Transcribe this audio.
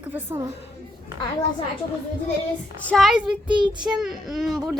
Kapatsana. Arkadaşlar, çok özür dileriz. Şarj bittiği için burada.